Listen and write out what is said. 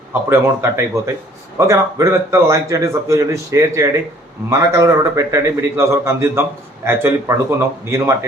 అప్పుడు amount cut అయిపోతాయి. ఓకేనా? వీడియో నచ్చితే లైక్ చేయండి, సబ్స్క్రైబ్ చేయండి, షేర్ చేయండి. మన కలర్ ఒకటి పెట్టండి, మిడిల్ క్లాస్ వరకు అందిద్దాం. యాక్చువల్లీ పండుకున్నాం నేను మా.